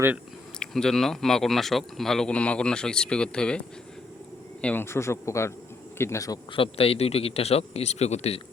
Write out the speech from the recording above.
জন্য মাকড়নাশক, ভালো কোনো মাকড়নাশক স্প্রে করতে হবে এবং শোষক পোকার কীটনাশক, সপ্তাহে দুইটো কীটনাশক স্প্রে করতে।